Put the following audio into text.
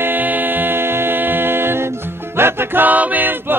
Let the cold winds blow.